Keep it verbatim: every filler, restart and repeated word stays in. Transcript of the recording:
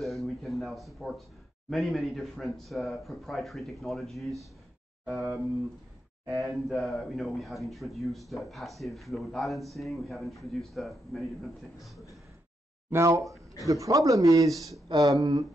And we can now support many, many different uh, proprietary technologies. Um, and uh, you know, we have introduced uh, passive load balancing. We have introduced uh, many different things. Now, the problem is um,